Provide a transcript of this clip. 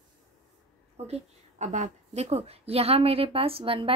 Okay, अब आप देखो यहाँ मेरे पास 1 बाय।